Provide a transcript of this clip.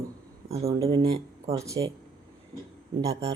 അതുകൊണ്ട് പിന്നെ കുറച്ച് ഉണ്ടാക്കാറുള്ളൂ.